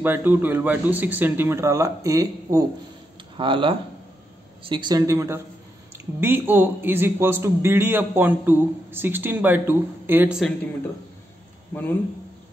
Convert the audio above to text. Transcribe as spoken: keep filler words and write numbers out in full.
By two twelve by two six centimeter आला ए ओ हा आला six centimeter. B O is equals to B D upon two sixteen by two eight centimeter. म्हणून.